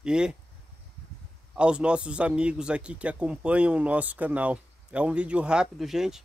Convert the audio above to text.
E aos nossos amigos aqui que acompanham o nosso canal. É um vídeo rápido, gente.